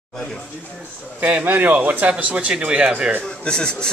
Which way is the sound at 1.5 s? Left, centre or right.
Right.